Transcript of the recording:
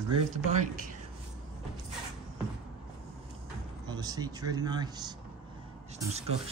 The rear of the bike. All the seats really nice. There's no scuffs.